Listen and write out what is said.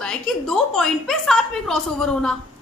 है कि दो पॉइंट पे साथ में क्रॉस ओवर होना।